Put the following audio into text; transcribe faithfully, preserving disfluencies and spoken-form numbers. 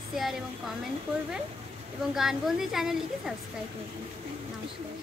Share এবং comment করবেন এবং গানবন্দি চ্যানেলটিকে সাবস্ক্রাইব করবেন। নমস্কার।